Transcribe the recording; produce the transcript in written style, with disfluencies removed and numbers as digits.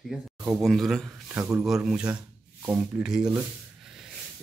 ঠিক আছে। দেখো বন্ধুরা, ঠাকুর ঘর মুছা কমপ্লিট হয়ে গেল।